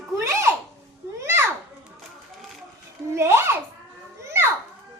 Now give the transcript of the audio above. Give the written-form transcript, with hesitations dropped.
Kurkure? No. Lay's? No.